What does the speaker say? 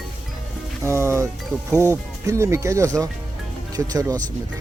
그 보호 필름이 깨져서 교체로 왔습니다.